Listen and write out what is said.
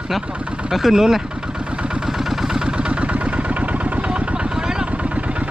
เนาะก็ขึ้นนู้นนะ